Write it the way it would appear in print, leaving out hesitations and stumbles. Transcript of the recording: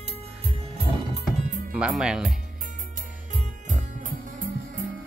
Mã màng này.